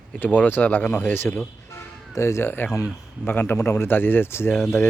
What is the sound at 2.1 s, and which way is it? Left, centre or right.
Speech, left.